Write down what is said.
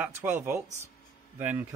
That 12 volts then